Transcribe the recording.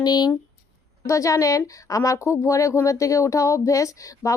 Morning. তো জানেন আমার খুব ভোরে ঘুমের থেকে ওঠা অভ্যেস।